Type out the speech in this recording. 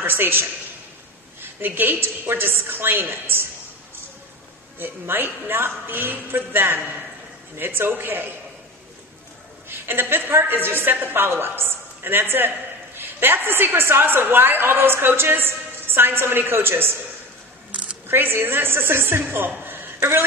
Conversation. Negate or disclaim it. It might not be for them, and it's okay. And the fifth part is you set the follow-ups, and that's it. That's the secret sauce of why all those coaches sign so many coaches. Crazy, isn't it? It's just so simple. It really